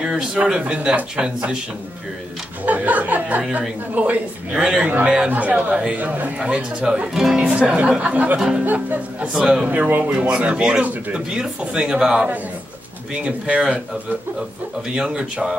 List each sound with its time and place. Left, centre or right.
0.0 s speech: centre
2.6 s speech: right
5.3 s speech: right; by 8.6 s centre
8.6 s speech: right
10.0 s speech: centre
10.6 s speech: centre
14.9 s speech: centre